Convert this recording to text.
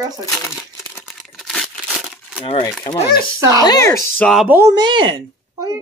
All right, come on. There's Sobble. There's Sobble, man.